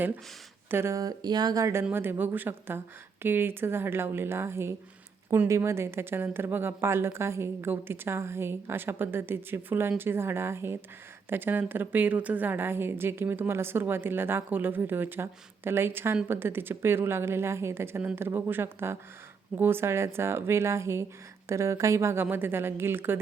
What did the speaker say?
तर या गार्डनमध्ये बघू शकता केळीचं झाड लावलेलं आहे कुंडीमध्ये. त्याच्यानंतर बघा पालक आहे, गवती चहा आहे, अशा पद्धतीची फुलांची झाडं आहेत. त्याच्यानंतर पेरूचं झाड आहे, जे की मी तुम्हाला सुरुवातीला दाखवलं व्हिडिओच्या, त्यालाही छान पद्धतीचे पेरू लागलेले आहे. त्याच्यानंतर बघू शकता घोसाळ्याचा वेल आहे, तर काही भागामध्ये त्याला गिलकं.